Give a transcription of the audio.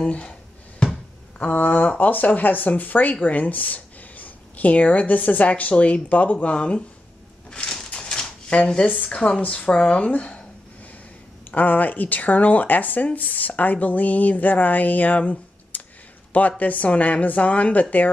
Also has some fragrance here. This is actually bubblegum. And this comes from Eternal Essence. I believe that I bought this on Amazon, but there